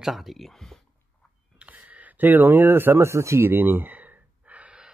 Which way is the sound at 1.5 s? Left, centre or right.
Right.